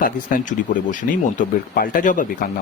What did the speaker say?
পাকিস্তান চুরি পরে বসে নেই মন্তব্যের পাল্টা জবাবে কাঙ্গনা।